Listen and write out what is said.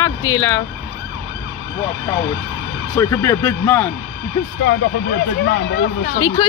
Drug dealer. What a coward. So he could be a big man. You can stand up and be a big man, but all of a sudden... Because